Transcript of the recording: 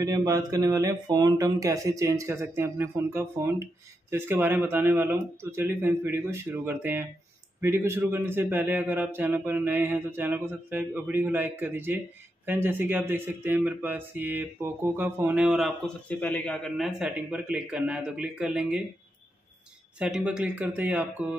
Video में बात करने वाले हैं फ़ॉन्ट हम कैसे चेंज कर सकते हैं अपने फ़ोन का फ़ॉन्ट, तो इसके बारे में बताने वाला हूँ। तो चलिए फ्रेंड्स वीडियो को शुरू करते हैं। वीडियो को शुरू करने से पहले अगर आप चैनल पर नए हैं तो चैनल को सब्सक्राइब और वीडियो को लाइक कर दीजिए। फ्रेंड्स जैसे कि आप देख सकते हैं मेरे पास ये पोको का फ़ोन है और आपको सबसे पहले क्या करना है, सेटिंग पर क्लिक करना है। तो क्लिक कर लेंगे। सेटिंग पर क्लिक करते ही आपको